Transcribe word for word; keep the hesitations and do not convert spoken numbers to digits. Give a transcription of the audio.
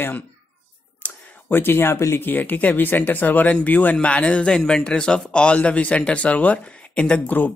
हम, वही चीज यहाँ पे लिखी है, ठीक है। vCenter server and view and manage the inventories of all the vCenter server in the group.